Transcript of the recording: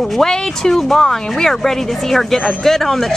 Way too long, and we are ready to see her get a good home that